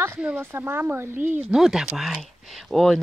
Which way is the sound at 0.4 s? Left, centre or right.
Right.